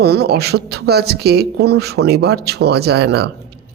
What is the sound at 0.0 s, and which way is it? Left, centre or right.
Speech, right.